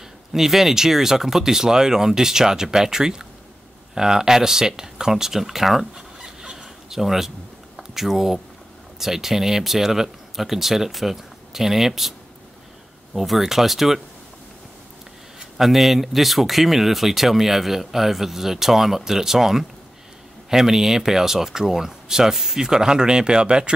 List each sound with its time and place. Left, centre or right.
0.3 s speech: centre
6.2 s a sound: centre
9.0 s speech: centre
13.1 s speech: centre
15.5 s speech: centre